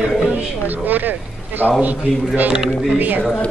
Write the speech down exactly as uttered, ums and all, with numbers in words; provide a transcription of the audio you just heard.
이야기해 주시고요. Round table이라고 했는데 이 사각.